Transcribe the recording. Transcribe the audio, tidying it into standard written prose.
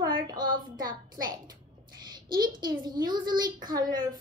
Part of the plant. It is usually colorful.